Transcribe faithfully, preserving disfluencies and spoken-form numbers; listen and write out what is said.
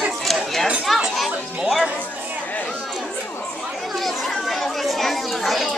At the end? There's more?